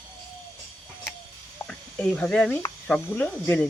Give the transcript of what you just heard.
এইভাবে আমি সবগুলো বেলে।